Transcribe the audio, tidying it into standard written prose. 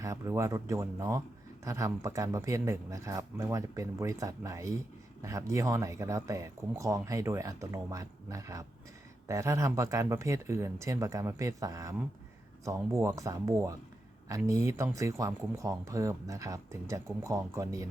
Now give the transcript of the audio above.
ครับหรือว่ารถยนต์เนาะถ้าทำประกันประเภทหนึ่งนะครับ ไม่ว่าจะเป็นบริษัทไหนนะครับ ยี่ห้อไหนก็แล้วแต่คุ้มครองให้โดยอัตโนมัตินะครับ แต่ถ้าทำประกันประเภทอื่น เช่นประกันประเภท 3 2บวก3บวก อันนี้ต้องซื้อความคุ้มครองเพิ่มนะครับ ถึงจะคุ้มครองกรณี